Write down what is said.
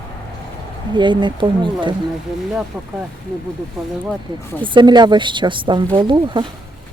Я й не помітила. Влажна земля, поки не буду поливати, хай. Земля весь час там волога.